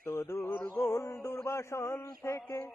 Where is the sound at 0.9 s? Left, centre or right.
Left.